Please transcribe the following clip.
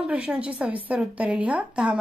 प्रश्नांची सविस्तर उत्तरे लिहा. 10.